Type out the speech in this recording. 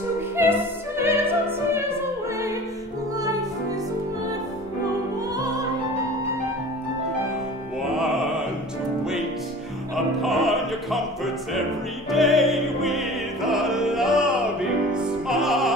To kiss your little tears away, life is worth the while. One to wait upon your comforts every day with a loving smile.